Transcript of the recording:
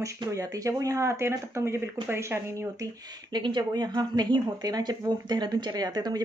मुश्किल हो जाती है। जब वो यहाँ आते हैं ना तब तो मुझे बिल्कुल परेशानी नहीं होती, लेकिन जब वो यहाँ नहीं होते ना, जब वो देहरादून चले जाते हैं तो मुझे।